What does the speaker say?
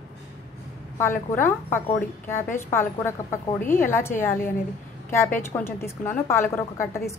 పాలకూర పకోడీ, క్యాబేజ్ పాలకూర పకోడీ ఎలా చేయాలి అనేది. క్యాబేజ్ కొంచెం తీసుకున్నాను, పాలకూర ఒక కట్ట.